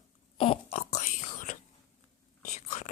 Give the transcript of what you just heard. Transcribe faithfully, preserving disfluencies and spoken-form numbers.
어, 아까 이거를, 이거를.